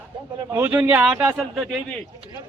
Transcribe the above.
मोजून घ्या, 8 असेल तर ते बी.